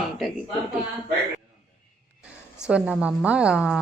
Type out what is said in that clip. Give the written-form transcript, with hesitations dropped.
ನೀಟಾಗಿ ಕೊಡಬೇಕು. ಸೊ ನಮ್ಮಮ್ಮ.